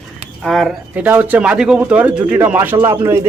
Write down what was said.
আর এটা হচ্ছে মাদি কবুতর। জুটিটা মাশাআল্লাহ আপনারা।